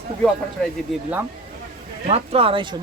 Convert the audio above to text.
খুবই অফার প্রাইসে দিয়ে দিলাম, মাত্র 250।